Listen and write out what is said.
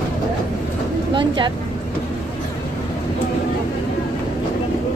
Loncat.